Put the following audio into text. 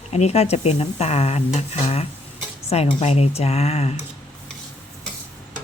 อันนี้ก็จะเป็นน้ำตาลนะคะ ใส่ลงไปเลยจ้า